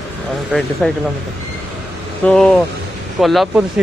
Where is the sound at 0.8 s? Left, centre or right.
Centre.